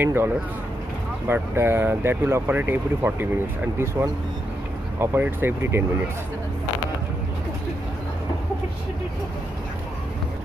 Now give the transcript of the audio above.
$10, but that will operate every 40 minutes, and this one operates every 10 minutes.